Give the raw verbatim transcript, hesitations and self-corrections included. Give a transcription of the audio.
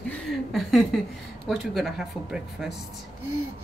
What we gonna have for breakfast?